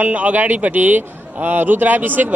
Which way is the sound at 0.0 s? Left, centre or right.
Right.